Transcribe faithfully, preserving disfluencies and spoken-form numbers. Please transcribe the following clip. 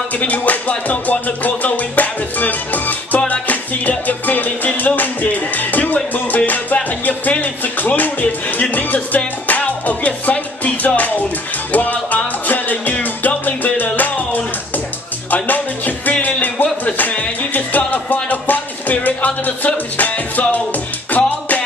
Giving you advice, not one to cause no embarrassment. But I can see that you're feeling deluded. You ain't moving about and you're feeling secluded. You need to step out of your safety zone. While I'm telling you, don't leave it alone. I know that you're feeling worthless, man. You just gotta find a fighting spirit under the surface, man. So calm down.